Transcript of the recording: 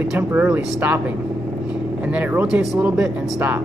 Temporarily stopping, and then it rotates a little bit and stops.